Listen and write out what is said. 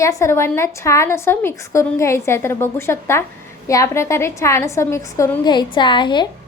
या सर्वांना छान असं मिक्स करून घ्यायचं आहे. तर बघू शकता, या प्रकारे छान असं मिक्स करून घ्यायचं आहे.